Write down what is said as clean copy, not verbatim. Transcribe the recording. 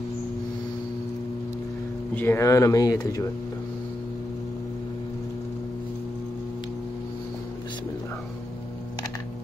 جيعانة ميتة جوع. بسم الله.